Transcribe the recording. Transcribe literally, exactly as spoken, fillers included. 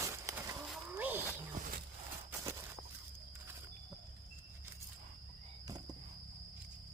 โอ้ย